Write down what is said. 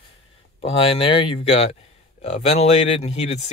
Behind there, you've got ventilated and heated